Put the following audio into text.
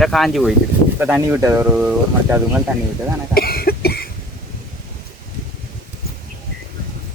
காஞ்சி போயிட்டு இப்போ தண்ணி விட்டது. ஒரு மணி அதுக்கு மேலே தண்ணி விட்டது. ஆனால்.